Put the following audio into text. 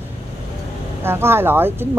Có hai loại 90.